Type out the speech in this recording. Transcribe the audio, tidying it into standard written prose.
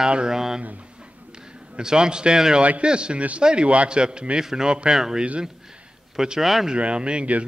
Powder on. And so I'm standing there like this, and this lady walks up to me for no apparent reason, puts her arms around me and gives